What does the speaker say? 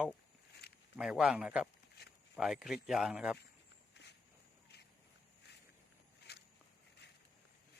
ไม่ว่างนะครับ ไปกรีดยางนะครับ